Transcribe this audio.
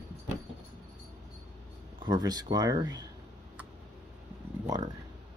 Corvisquire. Water.